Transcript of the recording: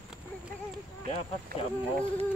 เดี๋ยวพักเสียบหมู